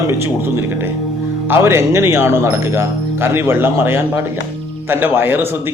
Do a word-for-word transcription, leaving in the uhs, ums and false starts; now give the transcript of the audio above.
വെച്ച് കൊടുത്തു, അവരെങ്ങനെയാണോ നടക്കുക? കാരണം ഈ വെള്ളം മറയാൻ പാടില്ല. തന്റെ വയറ് ശ്രദ്ധിക്കണം.